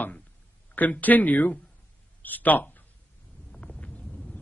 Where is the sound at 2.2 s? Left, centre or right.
Left.